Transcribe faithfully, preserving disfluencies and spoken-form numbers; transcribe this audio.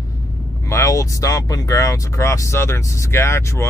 My old stomping grounds across southern Saskatchewan.